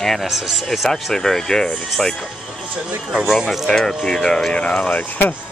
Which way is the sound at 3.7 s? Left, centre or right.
Centre.